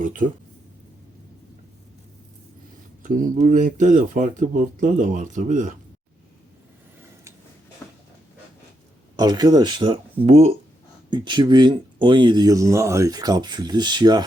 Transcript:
Barutu. Şimdi bu renkte de farklı barutlar da var tabi de. Arkadaşlar, bu 2017 yılına ait kapsüldü. Siyah.